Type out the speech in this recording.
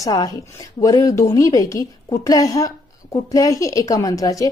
आहे. वरील दोन्हीपैकी कुठल्याही एका मंत्राचे.